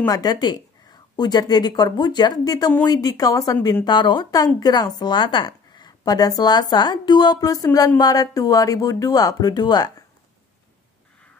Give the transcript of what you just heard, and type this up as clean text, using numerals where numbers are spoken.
Detik, ujar Deddy Corbuzier ditemui di kawasan Bintaro, Tangerang Selatan pada Selasa 29 Maret 2022.